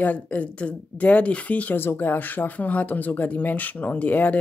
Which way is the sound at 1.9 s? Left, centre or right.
Left.